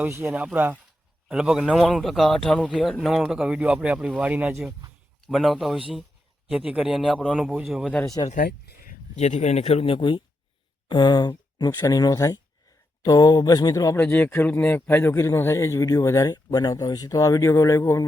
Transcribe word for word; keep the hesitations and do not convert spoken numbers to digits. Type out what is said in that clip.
હોય છે અને આપણા લગભગ નવ્વાણું ટકા, અઠ્ઠાણુંથી નવ્વાણું ટકા વિડીયો આપણે આપણી વાડીના જ બનાવતા હોય છે, જેથી કરી અને આપણો અનુભવ જે વધારે શેર થાય, જેથી કરીને ખેડૂતને કોઈ અ, નુકસાની ન થાય. તો બસ મિત્રો, આપણે જે ખેડૂતને ફાયદો કઈ રીતનો થાય એ જ વિડીયો વધારે બનાવતા હોય છે. તો આ વિડીયો કેવો લાગ્યો?